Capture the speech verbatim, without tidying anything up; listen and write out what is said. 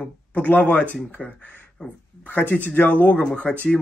Подловатенько. Хотите диалога, мы хотим.